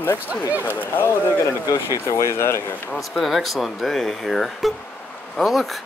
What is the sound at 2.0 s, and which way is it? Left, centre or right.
Speech, left.